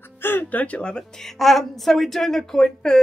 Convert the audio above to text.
Don't you love it? So we're doing a coin purse.